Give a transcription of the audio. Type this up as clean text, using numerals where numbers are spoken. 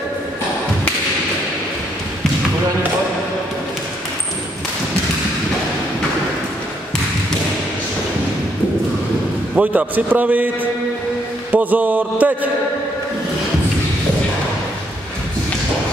Vojta připravit. Pozor, teď!